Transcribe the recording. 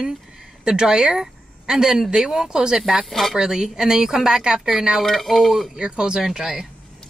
The dryer and then they won't close it back properly. And then you come back after an hour, oh, your clothes aren't dry.